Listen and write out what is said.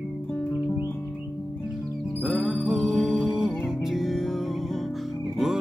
I hoped you would.